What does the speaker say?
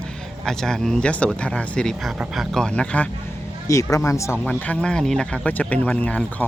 อาจารย์ยโสธราสิริภาประภากรนะคะ อีกประมาณ 2 วันข้างหน้านี้นะคะ ก็จะเป็นวันงานขอ